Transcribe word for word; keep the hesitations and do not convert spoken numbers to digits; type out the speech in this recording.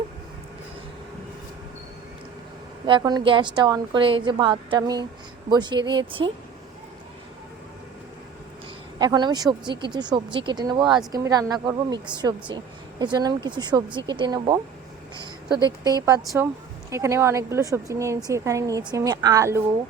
এখন গ্যাসটা অন করে এই যে ভাতটা আমি বসিয়ে দিয়েছি। এখন আমি সবজি, কিছু সবজি কেটে নেবো। আজকে আমি রান্না করব মিক্স সবজি, এজন্য আমি কিছু সবজি কেটে নেব। তো দেখতেই পাচ্ছ এখানে অনেকগুলো সবজি নিয়েছি। এখানে নিয়েছি আমি আলু,